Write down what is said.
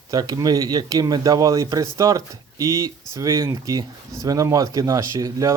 Так ми, яким ми давали і предстарт, і свинки, свиноматки наші для.